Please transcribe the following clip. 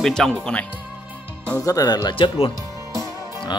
Bên trong của con này nó rất là chất luôn. Đó.